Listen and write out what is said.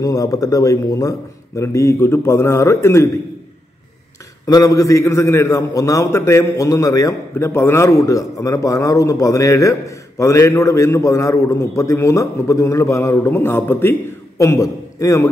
48/3, അന്നേരം D equal to 16 എന്ന് കിട്ടി. എന്നാൽ നമുക്ക് സീക്വൻസ് എങ്ങനെ എഴുതാം? ഒന്നാമത്തെ ടേം ഒന്നെന്നറിയാം, പിന്നെ 16 കൂട്ടുക. അന്നേരം 16 1 17, 17-നോട് വീണ്ടും 16 കൂട്ടും 33, 33-നോട് 16 കൂട്ടുമ്പോൾ 49. ഇനി നമുക്ക്